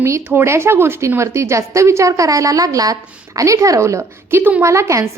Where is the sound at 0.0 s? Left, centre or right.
Right.